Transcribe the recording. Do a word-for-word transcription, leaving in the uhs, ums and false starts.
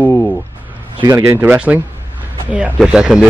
So you're gonna get into wrestling? Yeah. Get that condition.